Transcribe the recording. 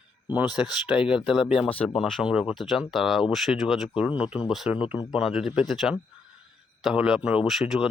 Monosex tiger tilapia মাছের পোনা সংগ্রহ করতে চান, তারা অবশ্যই যোগাযোগ করুন। নতুন বছরের নতুন পোনা যদি পেতে চান তাহলে আপনারা অবশ্যই যোগাযোগ।